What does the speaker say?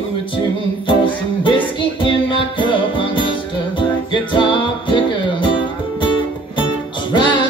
A tune for some whiskey in my cup. I'm just a guitar picker trying.